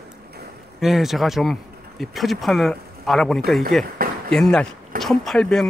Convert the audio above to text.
예, 제가 좀 이 표지판을 알아보니까 이게 옛날 1800.